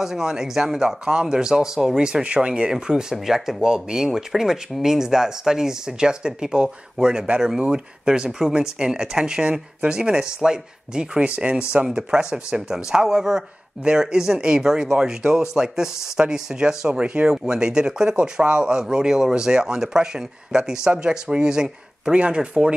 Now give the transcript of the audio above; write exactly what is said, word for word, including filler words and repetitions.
On examine dot com, there's also research showing it improves subjective well-being, which pretty much means that studies suggested people were in a better mood. There's improvements in attention. There's even a slight decrease in some depressive symptoms. However, there isn't a very large dose like this study suggests over here when they did a clinical trial of Rhodiola rosea on depression, that the subjects were using three hundred forty